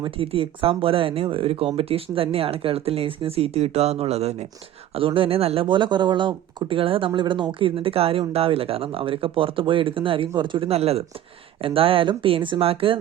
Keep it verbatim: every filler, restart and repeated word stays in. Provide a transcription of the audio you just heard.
Competitive exam പോലെ തന്നെ ഒരു കോമ്പറ്റീഷൻ തന്നെയാണ് കേരളത്തിൽ നേഴ്സിംഗ് സീറ്റ് കിട്ടുക എന്നുള്ളത് തന്നെ. അതുകൊണ്ട് തന്നെ നല്ലപോലെ കുറവുള്ള കുട്ടികളെ നമ്മളിവിടെ നോക്കിയിരുന്നിട്ട് കാര്യം ഉണ്ടാവില്ല. കാരണം അവരൊക്കെ പുറത്ത് പോയി എടുക്കുന്നതായിരിക്കും കുറച്ചുകൂടി നല്ലത്. എന്തായാലും P N C മാക്ക്.